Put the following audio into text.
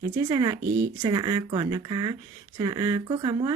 อย่างเช่นสระอีสระอาก่อนนะคะสระอาก็คำว่า